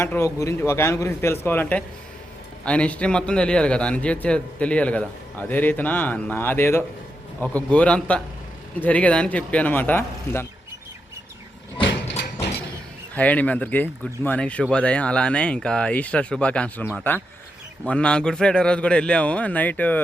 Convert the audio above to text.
Matter ఒక ఆయన గురించి తెలుసుకోవాలంటే ఆయన హిస్టరీ మొత్తం తెలియాలి కదా, ఆయన జీవిత చరిత్ర తెలియాలి కదా. అదే రీతిన నాదేదో ఒక గోరంతా జరిగేదని చెప్పాను అనమాట. హాయ్ అండి మీ అందరికీ గుడ్ మార్నింగ్, శుభోదయం. అలానే ఇంకా ఈస్టర్ శుభాకాంక్షలు అన్నమాట. మొన్న గుడ్ ఫ్రైడే రోజు కూడా వెళ్ళాము నైట్.